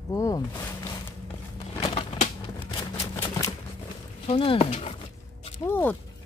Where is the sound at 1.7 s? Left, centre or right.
Left.